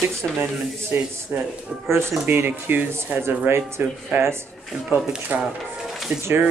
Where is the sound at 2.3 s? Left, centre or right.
Right.